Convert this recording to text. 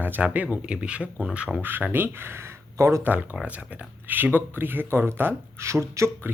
যাবে এবং এ বিষয়ে কোনো সমস্যা নেই। করতাল করা যাবে না। শিবগৃহে করতাল, সূর্যগৃহে।